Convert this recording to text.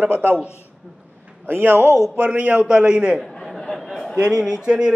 બતાવું. અહીંયા હો, ઉપર નહીં આવતા લઈને, તેની નીચેની.